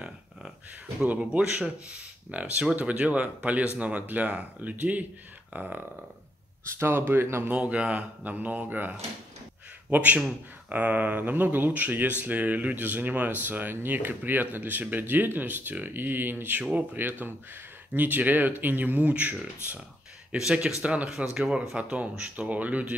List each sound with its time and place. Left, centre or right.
1.0 s speech: right
6.6 s speech: right
7.4 s speech: centre
20.2 s speech: centre
20.8 s speech: centre
21.2 s speech: centre
21.7 s speech: centre